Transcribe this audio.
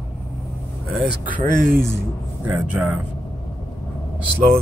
That's crazy. I gotta drive slow.